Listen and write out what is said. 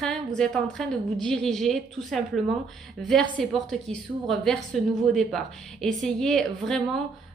Vous êtes en train de vous diriger tout simplement vers ces portes qui s'ouvrent, vers ce nouveau départ. Essayez vraiment.